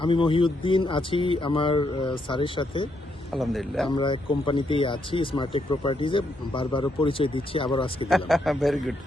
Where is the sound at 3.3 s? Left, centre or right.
Centre.